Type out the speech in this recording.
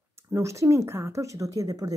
Në ushtrimin 4, që do të jetë dhe për.